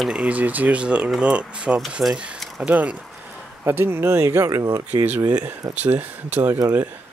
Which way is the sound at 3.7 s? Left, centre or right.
Right.